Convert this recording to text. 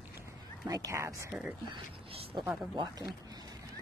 My calves hurt. Just a lot of walking.